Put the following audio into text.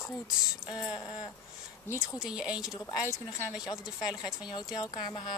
Goed, niet goed in je eentje erop uit kunnen gaan. Weet je, altijd de veiligheid van je hotelkamer houden.